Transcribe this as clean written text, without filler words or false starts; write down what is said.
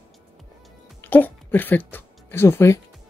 Oh, perfecto. Eso fue.